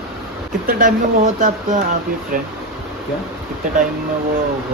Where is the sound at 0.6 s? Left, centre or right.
Right.